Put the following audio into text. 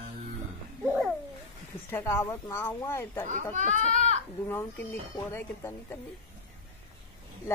झूठे का आवत ना हुआ है त एक दुनों के निकोरे के तनी तनी।